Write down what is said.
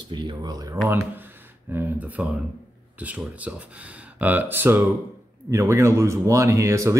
Video earlier on, and the phone destroyed itself. So, you know, we're going to lose one here. So